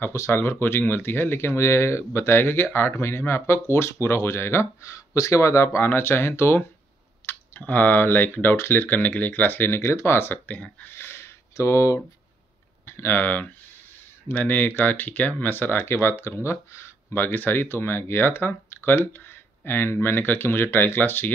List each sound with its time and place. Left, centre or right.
0.3 s speech: left
5.9 s speech: left
7.2 s speech: left
11.0 s a sound: left
12.8 s speech: left
17.2 s speech: left